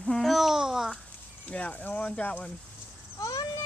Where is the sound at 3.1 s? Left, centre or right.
Left.